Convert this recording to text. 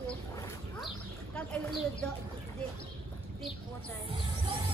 Come, I will do the deep water.